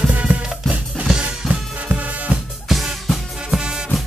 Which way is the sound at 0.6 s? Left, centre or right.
Centre.